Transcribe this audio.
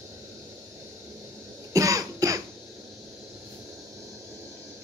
(no speech)